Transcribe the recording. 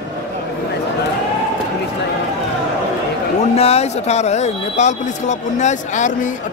19-18 है। Nepal police club 19, army.